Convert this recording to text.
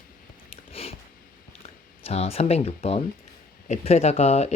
자, 306번. F에다가